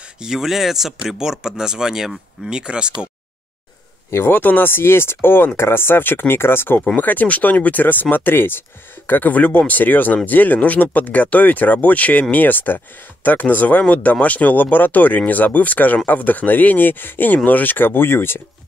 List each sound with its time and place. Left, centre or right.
0.2 s speech: centre
4.3 s speech: left
5.6 s speech: left
7.0 s speech: left